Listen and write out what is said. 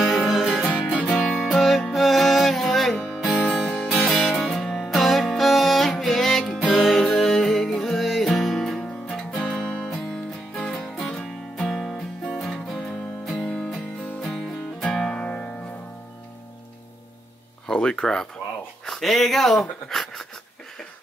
Holy crap. Wow. There you go.